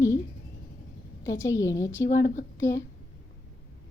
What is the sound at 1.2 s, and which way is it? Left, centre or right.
Speech, centre.